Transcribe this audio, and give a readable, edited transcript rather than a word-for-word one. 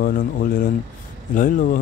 올레는 라일라와.